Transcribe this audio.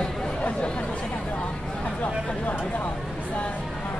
看这，看这，先看这啊，看这，看这，准备好，3、2。